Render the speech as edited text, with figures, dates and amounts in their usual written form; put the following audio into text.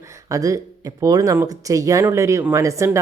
അത് എപ്പോഴും നമുക്ക് ചെയ്യാനുള്ളൊരു മനസ്സുണ്ടാവും.